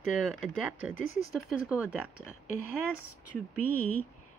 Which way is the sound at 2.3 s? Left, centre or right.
Left.